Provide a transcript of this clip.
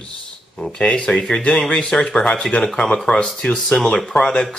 Okay, so if you're doing research, perhaps you're going to come across two similar products.